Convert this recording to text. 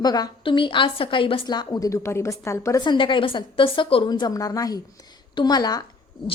बघा, तुम्ही आज सकाळी बसला, उद्या दुपारी बसताल, परत संध्याकाळी बसाल, तसं करून जमणार नाही तुम्हाला.